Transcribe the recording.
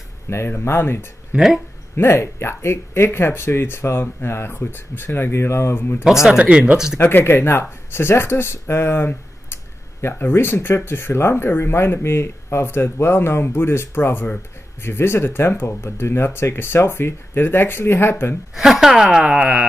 Nee, helemaal niet. Nee? Nee, ja, ik heb zoiets van... Ja, goed, misschien had ik hier lang over moeten Wat staat erin? Wat is de... Oké, nou, ze zegt dus: ja, "A recent trip to Sri Lanka reminded me of that well-known Buddhist proverb. If you visit a temple but do not take a selfie, did it actually happen?" Haha!